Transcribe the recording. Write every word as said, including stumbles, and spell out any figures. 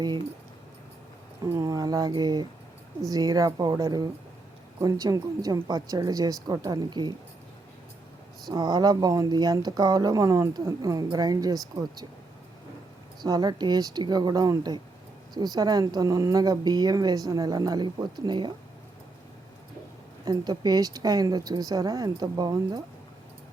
అలాగే జీరా పౌడరు, కొంచెం కొంచెం పచ్చళ్ళు చేసుకోవటానికి చాలా బాగుంది. ఎంత కావాలో మనం అంత గ్రైండ్ చేసుకోవచ్చు. చాలా టేస్టీగా కూడా ఉంటాయి. చూసారా ఎంత నున్నగా బియ్యం వేసాను, ఎలా నలిగిపోతున్నాయో, ఎంత పేస్ట్గా అయిందో చూసారా, ఎంత బాగుందో.